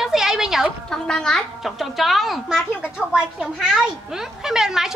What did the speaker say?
ស៊ីអីវិញទៅ? ចង់ដឹងអត់? ចង់ចង់ចង់ ម៉ែខ្ញុំក៏ឈប់វាយខ្ញុំហើយ ហើយមែនម៉ែ។